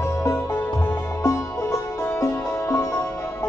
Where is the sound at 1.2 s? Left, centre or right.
Left.